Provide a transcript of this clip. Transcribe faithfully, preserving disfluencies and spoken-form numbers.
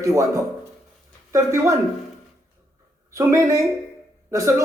Thirty-one po. thirty-one. So meaning, nasa loob.